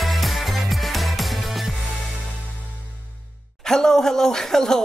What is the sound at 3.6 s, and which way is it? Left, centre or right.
Speech, centre.